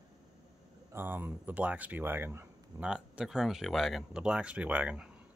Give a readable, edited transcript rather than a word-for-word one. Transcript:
The black Speedwagon, not the chrome Speedwagon, the black Speedwagon.